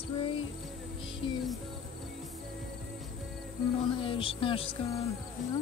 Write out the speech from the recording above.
Right here. On the edge. Now she's going.